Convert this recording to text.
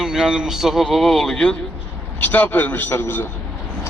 Yani Mustafa Babaoğlu gel kitap vermişler bize.